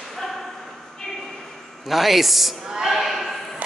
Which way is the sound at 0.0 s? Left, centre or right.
Centre.